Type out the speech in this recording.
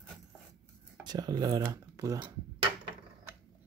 Macam lah dah, tak apa lah.